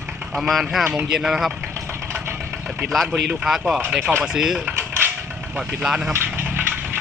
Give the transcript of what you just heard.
ประมาณ5 โมงเย็นแล้วนะครับ แต่ปิดร้านพอดีลูกค้าก็ได้เข้ามาซื้อ ก่อนปิดร้านนะครับ